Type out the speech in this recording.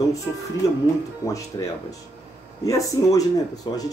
Sofria muito com as trevas. E assim hoje, né, pessoal? A gente